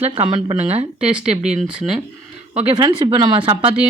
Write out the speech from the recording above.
Comment பண்ணுங்கள் taste எப்படி இருந்துச்சுன்னு. ஓகே ஃப்ரெண்ட்ஸ், இப்போ நம்ம சப்பாத்தியும்.